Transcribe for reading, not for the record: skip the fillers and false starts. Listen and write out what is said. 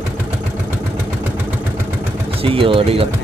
Xí dừa đi gặp.